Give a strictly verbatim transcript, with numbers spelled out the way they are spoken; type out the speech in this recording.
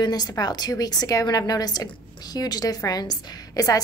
Doing this about two weeks ago, and I've noticed a huge difference is I